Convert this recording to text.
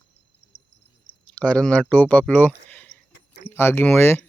कारण ना टोप आपलो आगीमुळे.